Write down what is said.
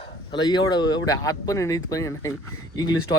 त्याला एवढं एवढ्या आत पण आहे नाही, पण नाही इंग्लिश.